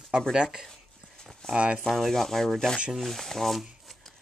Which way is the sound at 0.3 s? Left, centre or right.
Right.